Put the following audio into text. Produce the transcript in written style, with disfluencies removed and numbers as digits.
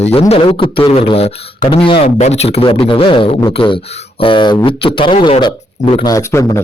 எந்த அளவுக்கு தேர்வர்களை கடுமையாக பாதிச்சிருக்குது அப்படிங்கிறத உங்களுக்கு வித் தரவுகளோட உங்களுக்கு நான் எக்ஸ்பிளைன் பண்ண.